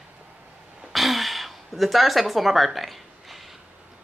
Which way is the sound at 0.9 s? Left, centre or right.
Centre.